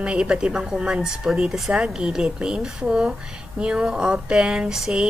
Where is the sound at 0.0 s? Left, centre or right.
Centre.